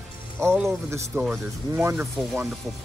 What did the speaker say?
All over the store, there's wonderful, wonderful